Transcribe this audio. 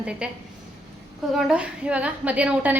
ಅಂತೈತೆ. ಕೂತ್ಕೊಂಡು ಇವಾಗ ಮಧ್ಯಾಹ್ನ ಊಟನೇ.